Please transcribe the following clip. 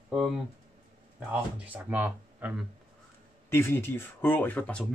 Ja, und ich sag mal, definitiv höher, ich würde mal so